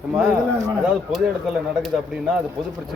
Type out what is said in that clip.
அதாவது பொது இடத்துல நடக்குது அப்படின்னா அது பொது பிரச்சனை.